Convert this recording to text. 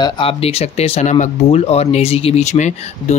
आप देख सकते हैं सना मकबूल और नेज़ी के बीच में।